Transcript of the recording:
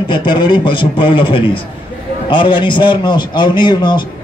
Al terrorismo es un pueblo feliz. A organizarnos, a unirnos.